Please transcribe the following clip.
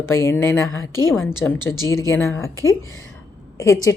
ಸ್ವಲ್ಪ ಎಣ್ಣೆನ ಹಾಕಿ, ಒಂದು ಚಮಚ ಜೀರಿಗೆನ ಹಾಕಿ.